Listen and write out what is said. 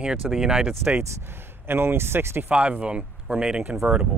Here to the United States, and only 65 of them were made in convertible.